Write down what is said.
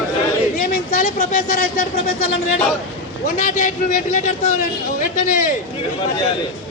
నియమించాలి. Professor, assistant ప్రొఫెసర్లను 108 వెంటిలేటర్తో వెంటనే.